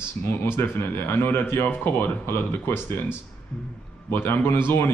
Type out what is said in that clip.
Most definitely. I know that you have covered a lot of the questions, but I'm going to zone